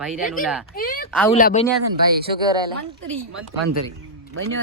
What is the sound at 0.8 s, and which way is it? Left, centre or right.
Speech, left.